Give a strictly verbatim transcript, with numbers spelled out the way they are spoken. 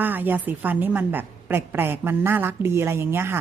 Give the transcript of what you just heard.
ยาสีฟันนี่มันแบบแปลกๆ มันน่ารักดีอะไรอย่างเงี้ยค่ะ